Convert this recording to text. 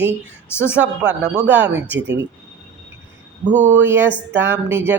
సుసంపన్నము గావించితివి. భూయస్తాం నిజ.